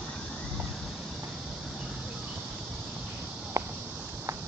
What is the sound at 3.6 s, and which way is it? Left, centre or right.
Walk, right.